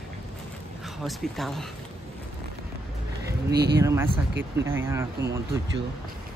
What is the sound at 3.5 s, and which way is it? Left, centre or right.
Speech, right.